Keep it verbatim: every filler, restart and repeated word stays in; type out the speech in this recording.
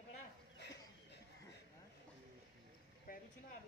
ପେରୁଛୁ ନା।